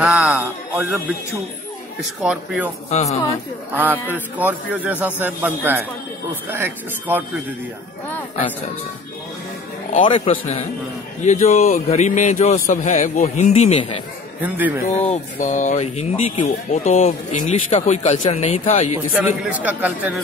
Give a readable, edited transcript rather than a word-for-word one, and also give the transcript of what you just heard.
हाँ, और जो बिच्छू स्कॉर्पियो, हाँ, तो स्कॉर्पियो जैसा शेप बनता है तो उसका एक स्कॉर्पियो दे दिया। अच्छा अच्छा। और एक प्रश्न है, ये जो घड़ी में जो सब है वो हिंदी में है। हिंदी में। तो हिंदी क्यों? वो तो इंग्लिश का कोई कल्चर नहीं था, इसलिए इंग्लिश का कल्चर नहीं।